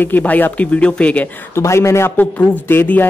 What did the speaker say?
कि भाई आपकी वीडियो फेक है। तो भाई मैंने आपको प्रूफ दे दिया है।